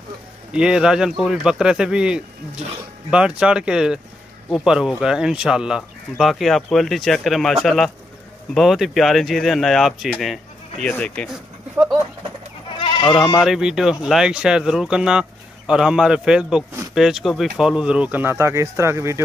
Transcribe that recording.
ये राजनपुरी बकरे से भी बढ़ चढ़ के ऊपर होगा इंशाल्लाह। बाकी आप क्वालिटी चेक करें, माशाल्लाह बहुत ही प्यारी चीज़ें, नायाब चीज़ें हैं। ये देखें। और हमारी video like share ज़रूर करना और हमारे फेसबुक पेज को भी फॉलो ज़रूर करना ताकि इस तरह की वीडियो।